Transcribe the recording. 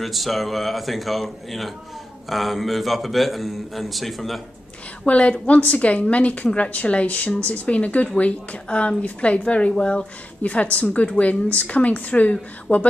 So I think I'll, move up a bit and see from there. Well, Ed, once again, many congratulations. It's been a good week. You've played very well. You've had some good wins coming through. Well,